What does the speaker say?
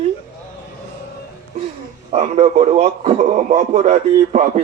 আমরা বড় অক্ষম অপরাধী পাপী।